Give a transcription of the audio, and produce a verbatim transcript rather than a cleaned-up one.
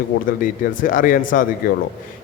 കൂടുതൽ ഡീറ്റെയിൽസ് അറിയാൻ സാധിക്കുകയുള്ളൂ.